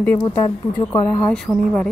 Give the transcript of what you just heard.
দেবতার পুজো করা হয় শনিবারে।